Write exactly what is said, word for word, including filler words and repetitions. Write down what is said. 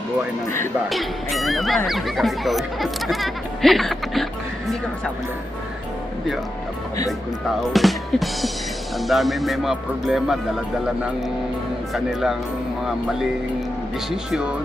Buhay ng iba. Ayan na naman. Ikaw, ikaw. Hindi ka kasama doon. Hindi ah, napakabait kong tao eh. Ang dami may mga problema, dala-dala ng kanilang mga maling desisyon.